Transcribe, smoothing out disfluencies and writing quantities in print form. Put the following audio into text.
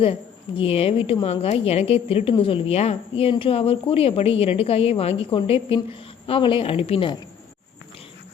என் வீட்டு மாங்காய் எனக்கே திருட்டுன்னு சொல்லுவியா என்று அவர் கூறியபடி 2 காயை வாங்கி கொண்டே பின் அவளை அனுப்பினார்.